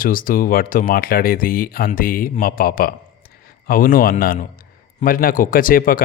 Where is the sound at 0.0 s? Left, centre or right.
Left.